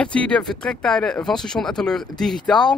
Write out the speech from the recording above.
Je hebt hier de vertrektijden van station Etten-Leur digitaal.